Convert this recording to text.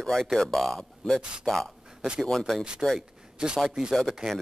Right there, Bob. Let's stop. Let's get one thing straight. Just like these other candidates.